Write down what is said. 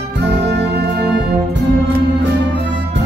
(no speech)